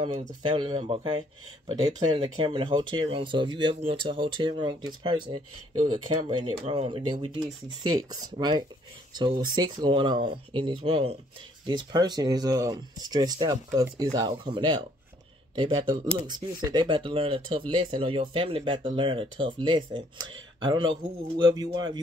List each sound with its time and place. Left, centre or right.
0.5 s speech: right